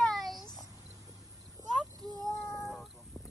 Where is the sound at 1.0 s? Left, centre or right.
Right.